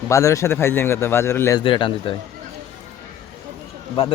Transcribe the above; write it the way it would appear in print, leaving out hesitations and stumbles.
বাদরের সাথে ফাইজলামি করতে হয়, বাদরের লেজ ধরে টান দিতে হয়। বাদর।